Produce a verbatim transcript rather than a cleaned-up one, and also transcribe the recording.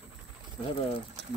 We have a.